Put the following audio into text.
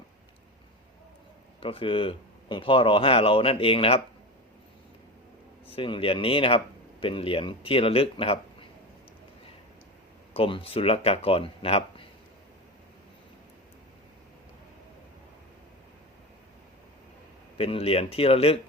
ก็คือองค์พ่อร5เรานั่นเองนะครับ ซึ่งเหรียญนี้นะครับเป็นเหรียญที่ระลึกนะครับ กรมศุลกากรนะครับ เป็นเหรียญที่ระลึก